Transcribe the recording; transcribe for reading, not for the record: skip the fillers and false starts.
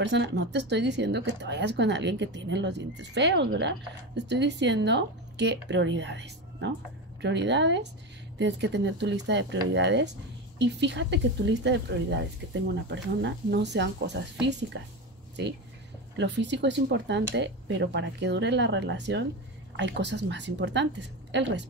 Persona. No te estoy diciendo que te vayas con alguien que tiene los dientes feos, ¿verdad? Te estoy diciendo que prioridades, ¿no? Prioridades, tienes que tener tu lista de prioridades y fíjate que tu lista de prioridades que tenga una persona no sean cosas físicas, ¿sí? Lo físico es importante, pero para que dure la relación hay cosas más importantes. El respeto.